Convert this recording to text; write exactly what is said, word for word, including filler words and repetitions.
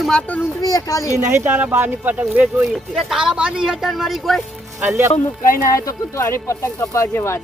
માર તો લૂંટવી હે ખાલી. એ નહીં, તારા બાની પતંગ મેં જોઈ હતી. તે તારા બાની હેઠળ મારી કોઈ. અલ્યા, હું કઈ ના આવ્યો તો કે તું આની પતંગ કપાવજે વાત.